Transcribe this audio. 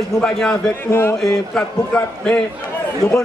Nou pa gen avèk nou 4 pou 4, men nou konn.